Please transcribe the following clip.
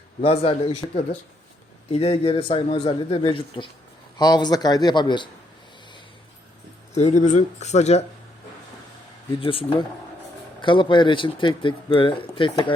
Lazerle ışıklıdır. İleri geri sayma özelliği de mevcuttur. Hafıza kaydı yapabilir. Ürünümüzün kısaca videosunda kalıp ayarı için tek tek böyle tek tek.